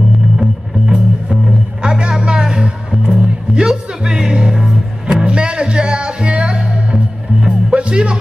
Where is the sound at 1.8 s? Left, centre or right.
Centre.